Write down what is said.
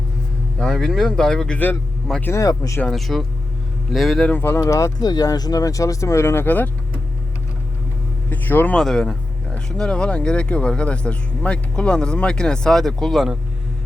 Yani bilmiyorum, Daiwa güzel makine yapmış yani, şu levilerin falan rahatlığı. Yani şunda ben çalıştım öğlene kadar. Hiç yormadı beni. Yani şunlara falan gerek yok arkadaşlar. Kullanırız makine sade kullanın.